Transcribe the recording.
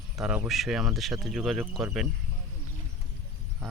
তারা অবশ্যই আমাদের সাথে যোগাযোগ করবেন।